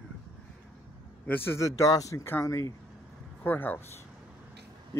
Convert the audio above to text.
This is the Dawson County Courthouse.